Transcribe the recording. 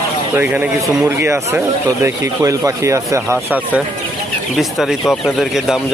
তো এখানে কিছু মুরগি আছে, তো দেখি কোয়েল পাখি আছে, হাঁস আছে, বিস্তারিত আপনাদেরকে দাম।